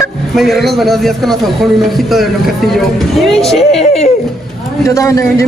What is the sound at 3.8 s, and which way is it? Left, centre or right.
Speech, left.